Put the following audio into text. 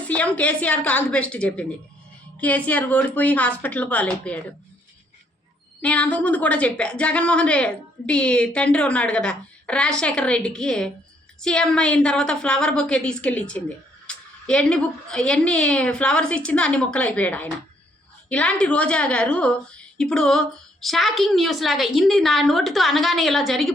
CM కేసీఆర్కి all the best చెప్పింది. కేసీఆర్ ఓడిపోయి హాస్పిటల్ పాలైపోయాడు. నేను అంతకుముందు కూడా చెప్పా, జగన్మోహన్ రెడ్డి తండ్రి ఉన్నాడు కదా రాజశేఖర రెడ్డికి సీఎం అయిన తర్వాత ఫ్లవర్ బొకే తీసుకెళ్ళి ఇచ్చింది. ఎన్ని ఫ్లవర్స్ ఇచ్చిందో అన్ని మొక్కలు అయిపోయాడు ఆయన. ఇలాంటి రోజా గారు ఇప్పుడు షాకింగ్ న్యూస్ లాగా ఇన్ని నా నోటితో అనగానే ఇలా జరిగి.